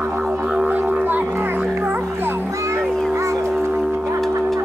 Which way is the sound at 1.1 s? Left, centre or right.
Right.